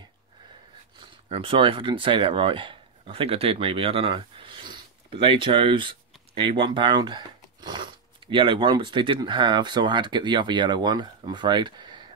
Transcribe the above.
I'm sorry if I didn't say that right. I think I did, maybe, I don't know. But they chose a £1 yellow one, which they didn't have, so I had to get the other yellow one, I'm afraid.